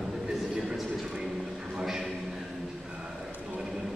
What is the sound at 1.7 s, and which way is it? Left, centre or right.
Speech, centre.